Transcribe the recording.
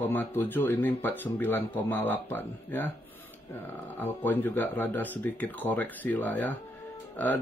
Ini 49,8 ya. Altcoin juga rada sedikit koreksi lah ya.